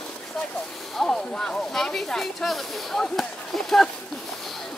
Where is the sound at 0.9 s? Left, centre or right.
Centre.